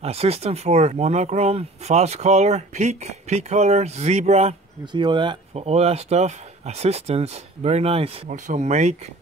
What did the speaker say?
Assistant for monochrome, false color, peak color, zebra. You see all that? For all that stuff. Assistance, very nice. Also make.